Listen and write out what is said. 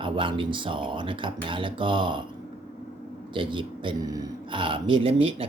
วางดินสอนะครับนะแล้วก็ จะหยิบเป็น มีดเล่มนี้นะ